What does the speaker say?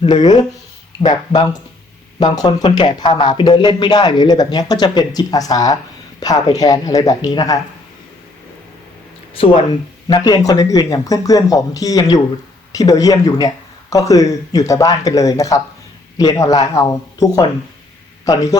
หรือ แบบบางคนคนแก่พาหมาไปเดินเล่นไม่ได้หรืออะไรแบบนี้ก็จะเป็นจิตอาสาพาไปแทนอะไรแบบนี้นะฮะ ส่วนนักเรียนคนอื่นๆอย่างเพื่อนๆผมที่ยังอยู่ที่เบลเยียมอยู่เนี่ยก็คืออยู่แต่บ้านกันเลยนะครับเรียนออนไลน์เอาทุกคน ตอนนี้ก็